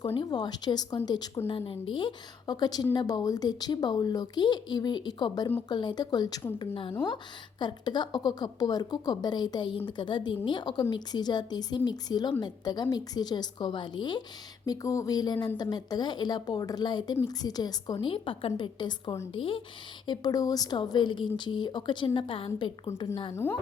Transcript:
Wash చేసుకొని తెచ్చుకున్నానండి. ఒక చిన్న బౌల్ తెచ్చి బౌల్లోకి ఈ కొబ్బరి ముక్కలను అయితే కొలుచుకుంటున్నాను. కరెక్ట్గా ఒక కప్పు వరకు కొబ్బరి అయితే అయ్యింది కదా. దీన్ని ఒక మిక్సీ జార్ తీసి మిక్సీలో మెత్తగా మిక్సీ చేసుకోవాలి. మీకు వీలైనంత మెత్తగా ఇలా పౌడర్లా అయితే మిక్సీ చేసుకొని పక్కన పెట్టేసుకోండి. ఇప్పుడు స్టవ్ వెలిగించి ఒక చిన్న ప్యాన్ పెట్టుకుంటున్నాను.